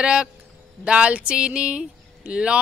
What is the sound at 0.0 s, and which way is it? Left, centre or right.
Speech, centre.